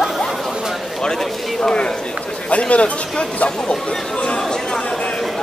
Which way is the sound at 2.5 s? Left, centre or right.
Left.